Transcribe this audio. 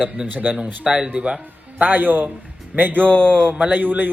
Dun sa ganong style, di ba? Tayo, medyo malayo-layo.